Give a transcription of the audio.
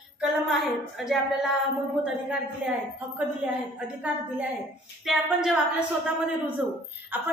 कलम आहेत, जे आपल्याला मूलभूत अधिकार दिले आहेत, हक्क दिले आहेत, अधिकार दिले आहेत, ते आपण जेव्हा आपल्या स्वतःमध्ये रुजवू, आपण.